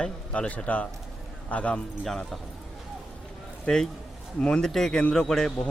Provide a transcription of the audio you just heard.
তাহলে সেটা আগাম জানাতে হবে। তো এই মন্দিরটাকে কেন্দ্র করে বহু।